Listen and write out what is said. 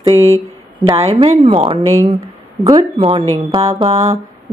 Diamond morning, good morning Baba.